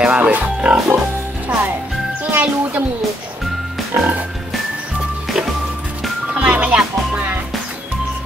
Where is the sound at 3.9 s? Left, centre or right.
Right.